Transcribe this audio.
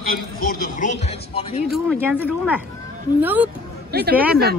Voor de grote inspanningen. འདི་འགྲོ་རྒྱ་མཚོ་འགྲོ་མ། Nope. བསྡད་མེད།